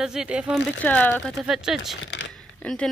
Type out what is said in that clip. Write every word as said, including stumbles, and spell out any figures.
እዚህ ጤፏን ብቻ ከተፈጨች እንትን።